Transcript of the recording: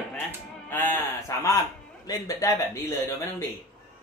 เห็นไหม สามารถเล่นได้แบบนี้เลยโดยไม่ต้องดีด